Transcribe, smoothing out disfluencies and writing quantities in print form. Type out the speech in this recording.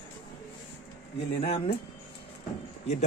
ये लेना है हमने, ये।